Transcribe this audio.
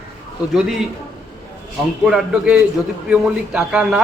তো যদি শঙ্কর আঢ্যকে জ্যোতিপ্রিয় মল্লিক টাকা না